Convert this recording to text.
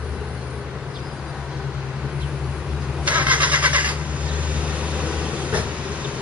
(no speech)